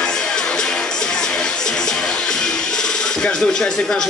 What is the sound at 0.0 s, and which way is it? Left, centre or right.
Music, centre.